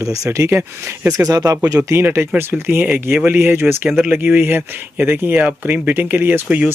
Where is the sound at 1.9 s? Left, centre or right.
Right.